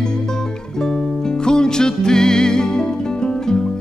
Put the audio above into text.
Concettì.